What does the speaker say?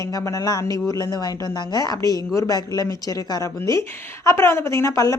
தேங்காய் பண்ணலாம் அன்னி ஊர்லேருந்து வாங்கிட்டு வந்தாங்க. அப்படியே எங்கள் ஊர் பேக்கரியில் மிச்சரு, காராபுந்தி, அப்புறம் வந்து பார்த்திங்கன்னா பல்ல.